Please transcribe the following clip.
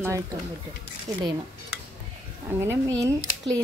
നന്നായിട്ട് ഇടണം. അങ്ങനെ മീൻ ക്ലീൻ.